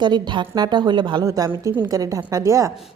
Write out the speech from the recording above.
কারির ঢাকনাটা হলে ভালো হতো। আমি টিফিন কারির ঢাকনা দিয়া।